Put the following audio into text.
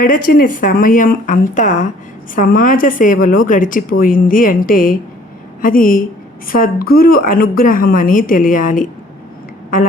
గడచిన సమయం అంతా సమాజ సేవలో గడిచిపోయింది అంటే అది సద్గురు అనుగ్రహమని తెలియాలి. అలా.